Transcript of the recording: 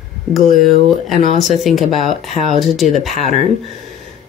glue and also think about how to do the pattern.